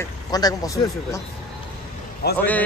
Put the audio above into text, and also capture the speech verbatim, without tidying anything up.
कन्ट्याक्टमा बस्नु। Sure, sure. ल। Okay.